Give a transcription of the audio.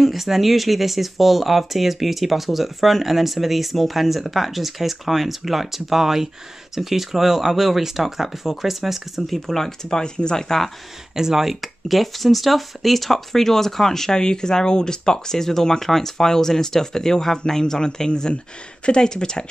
So then usually this is full of Tia's Beauty bottles at the front and then some of these small pens at the back, just in case clients would like to buy some cuticle oil. I will restock that before Christmas because some people like to buy things like that as like gifts and stuff. These top three drawers I can't show you because they're all just boxes with all my clients' files in and stuff, but they all have names on and things, and for data protection.